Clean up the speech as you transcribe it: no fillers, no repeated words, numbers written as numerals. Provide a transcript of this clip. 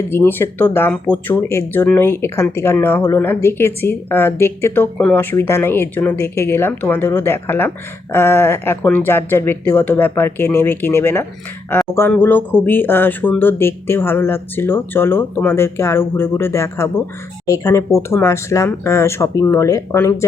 জিনিসের তো দাম প্রচুর, এর জন্যই এখান থেকে আর নেওয়া হলো না। দেখেছি, দেখতে তো কোনো অসুবিধা নাই, এর জন্য দেখে গেলাম, তোমাদেরও দেখালাম। এখন যার যার ব্যক্তিগত ব্যাপার, কে নেবে কি নেবে না। দোকানগুলো খুবই সুন্দর, দেখতে ভালো লাগছিল। চলো তোমাদেরকে আরও ঘুরে ঘুরে দেখাবো। এখানে প্রথম আসলাম শপিং মলে। অনেক।